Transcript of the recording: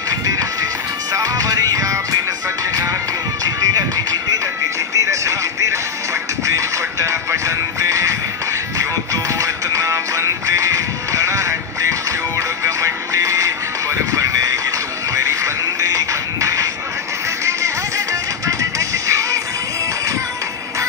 जीती रहती सावरिया बिन सजना क्यों जीती रहती जीती रहती जीती रहती जीती रहती। पटती पटा पटंती क्यों तू इतना बनती, घना एटीट्यूड घमंडी पर बनेगी तू मेरी बंदी बंदी।